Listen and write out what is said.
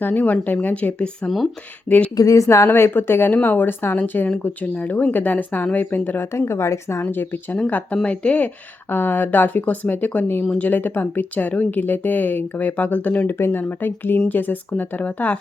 కానీ one time కానీ చేపిస్తాము. దీనికి స్నానం అయిపోతే కానీ మా వాడు స్నానం చేయడానికి కూర్చున్నాడు. ఇంకా దాని స్నానం అయిపోయిన తర్వాత ఇంకా వాడికి స్నానం చేయించాను. ఇంకా అత్తమ్మ అయితే డాల్ఫీ కోసం అయితే కొన్ని ముంజలు అయితే పంపించారు. ఇంక ఇల్లు అయితే ఇంకా వేపాకులతోనే ఉండిపోయింది అనమాట. ఇంక క్లీన్ చేసేసుకున్న తర్వాత.